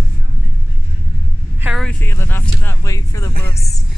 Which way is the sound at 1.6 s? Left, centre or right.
Centre.